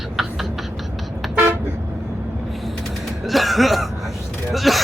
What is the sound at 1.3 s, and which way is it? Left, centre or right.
Toot, right.